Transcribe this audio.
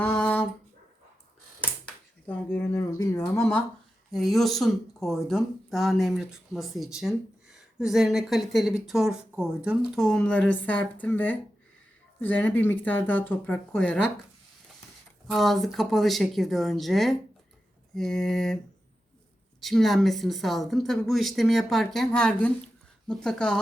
Şuradan görünür mü bilmiyorum ama yosun koydum. Daha nemli tutması için. Üzerine kaliteli bir torf koydum. Tohumları serptim ve üzerine bir miktar daha toprak koyarak ağzı kapalı şekilde önce çimlenmesini sağladım. Tabii bu işlemi yaparken her gün mutlaka